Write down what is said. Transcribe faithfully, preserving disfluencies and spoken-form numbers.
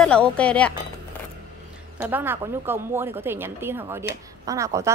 Rất là ok đấy ạ. Rồi bác nào có nhu cầu mua thì có thể nhắn tin hoặc gọi điện. Bác nào có.